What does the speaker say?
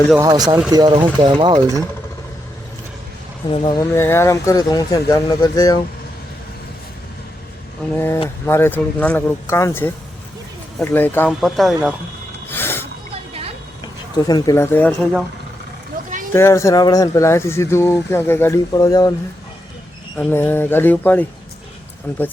જો હાવ શાંતિવાળો શું કહેવાય માહોલ છે. અને મારા મમ્મી અહીંયા આરામ કરે તો હું છે ને જામનગર જઈ આવું. અને મારે થોડુંક નાનકડું કામ છે, એટલે એ કામ પતાવી નાખું. તો છે ને પેલા તૈયાર થઈ જાઉં. તૈયાર થઈને આપણે છે ને પેલા અહીંથી સીધું ક્યાં કે ગાડી ઉપાડવા જવાનું છે અને ગાડી ઉપાડી અને પછી.